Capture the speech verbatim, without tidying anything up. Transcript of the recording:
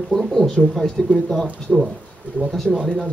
この本を紹介してくれた人は、えっと、私の姉なん。